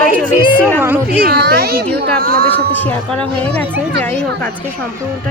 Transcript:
চলে এসেছিলাম নদীর ঘাটে। ভিডিওটা আপনাদের সাথে শেয়ার করা হয়ে গেছে। যাই হোক, আজকে সম্পূর্ণটা।